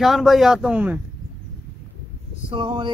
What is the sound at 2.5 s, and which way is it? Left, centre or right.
Speech, centre.